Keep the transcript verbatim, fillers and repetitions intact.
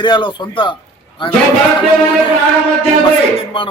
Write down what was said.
ఏరియాలో సొంత ఆయన जो भरत देवाले को आना मत जाओ। మసీద్ నిర్మాణం.